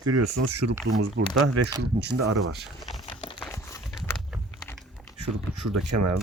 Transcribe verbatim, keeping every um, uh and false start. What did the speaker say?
Görüyorsunuz şurupluğumuz burada ve şurupun içinde arı var. Şurupluk şurada kenarda.